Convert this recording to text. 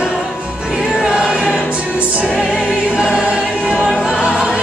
Here I am to say that you're my.